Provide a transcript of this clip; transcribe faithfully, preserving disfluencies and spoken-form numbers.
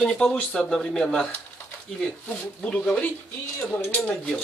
Не получится одновременно. Или, ну, буду говорить и одновременно делать.